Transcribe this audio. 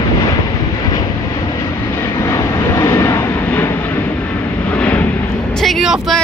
Taking off there.